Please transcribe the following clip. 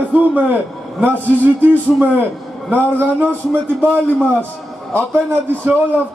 Να συζητήσουμε, να οργανώσουμε την πάλη μας απέναντι σε όλα.